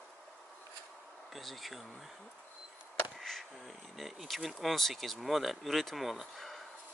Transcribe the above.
Gözüküyor mu? Şöyle 2018 model üretimi olan.